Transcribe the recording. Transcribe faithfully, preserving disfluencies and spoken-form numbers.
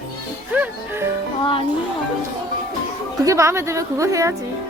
아, 아닌 것 같아. 그게 마음에 들면 그거 해야지.